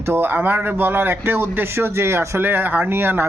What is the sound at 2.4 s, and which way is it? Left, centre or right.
Speech, right.